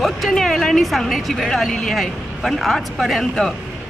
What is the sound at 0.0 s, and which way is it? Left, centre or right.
Speech, centre.